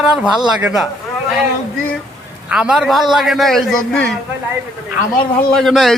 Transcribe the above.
আর ভাল লাগে না, কারণ কি আমার ভাল লাগে না, এই জন্যই আমার ভাল লাগে না। এই।